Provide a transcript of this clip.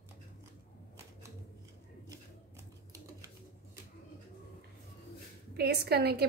paste करने के